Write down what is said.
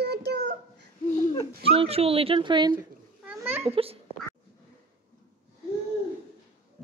Choo choo little train. ऊपर।